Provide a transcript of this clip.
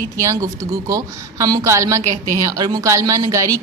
या गुफ्तगू को हम मुकालमा कहते हैं और मुकालमा नगारी।